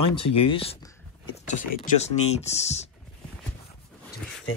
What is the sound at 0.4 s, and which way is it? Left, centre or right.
Speech, centre.